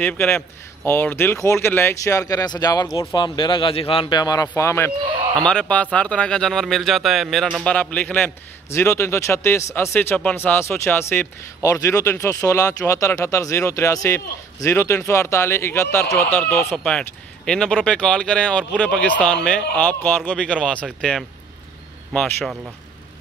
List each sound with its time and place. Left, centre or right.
0.0 s speech: left
2.0 s speech: left
3.2 s speech: left
4.1 s speech: left
4.6 s speech: left
5.5 s speech: centre
7.6 s speech: centre
8.6 s speech: left
10.3 s speech: left
11.6 s speech: left
16.3 s speech: left
16.7 s speech: centre